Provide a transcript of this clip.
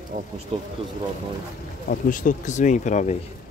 69 родной. 69 ming пробег.